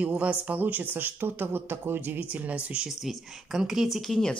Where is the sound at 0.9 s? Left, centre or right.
Right.